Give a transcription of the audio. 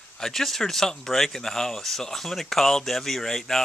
I just heard something break in the house, so I'm going to call Debbie right now.